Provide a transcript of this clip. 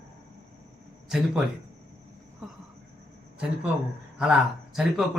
చనిపోలేదు. చనిపోవు అలా చనిపోకుండా.